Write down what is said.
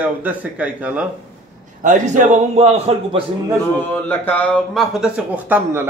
او داسې کوي که نه. حاجي صاحب، مونږ هغه خلکو پسې نه ځو. لکه ما خو داسې غوښتم نه.